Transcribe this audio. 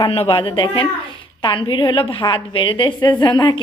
বাজে দেখেন। তানভীর হলো ভাত বেড়ে দিচ্ছে নাকি।